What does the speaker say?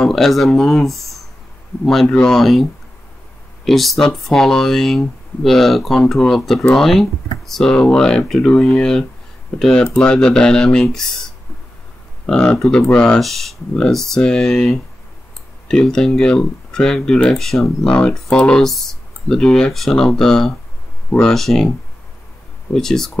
As I move my drawing, it's not following the contour of the drawing. So what I have to do here is to apply the dynamics to the brush. Let's say tilt angle, track direction. Now it follows the direction of the brushing, which is